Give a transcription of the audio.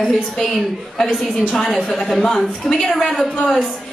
Who's been overseas in China for like a month. Can we get a round of applause?